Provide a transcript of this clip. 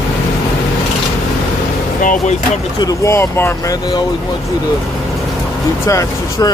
And always coming to the Walmart, man, they always want you to detach the trailer.